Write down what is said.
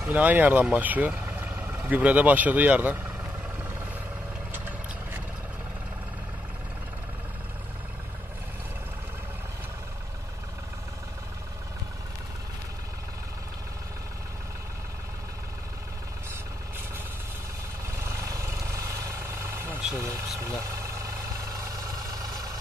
Yine aynı yerden başlıyor. Gübrede başladığı yerden. Başladı. Bismillah.